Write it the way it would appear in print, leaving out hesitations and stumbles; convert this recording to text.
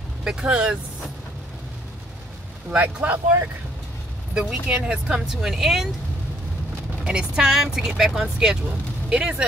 Because, like clockwork, the weekend has come to an end and it's time to get back on schedule. It is